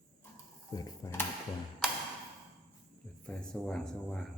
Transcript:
เปิดไฟดีกว่า เปิดไฟสว่างสว่าง